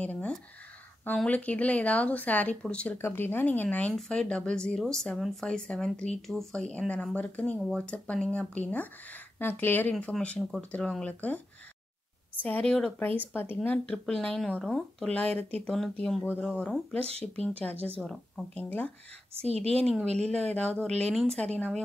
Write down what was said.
இருங்க. உங்களுக்கு இதில் ஏதாவது சாரீ பிடிச்சிருக்கு அப்படின்னா நீங்கள் 9500757325 அந்த நம்பருக்கு நீங்கள் வாட்ஸ்அப் பண்ணிங்க அப்படின்னா நான் கிளியர் இன்ஃபர்மேஷன் கொடுத்துருவேன் உங்களுக்கு. சாரியோட ப்ரைஸ் பார்த்திங்கன்னா 999 வரும், 999 ரூபா வரும், plus shipping charges வரும். ஓகேங்களா? ஸோ இதே நீங்கள் வெளியில் ஏதாவது ஒரு லெனின் சாரீனாவே.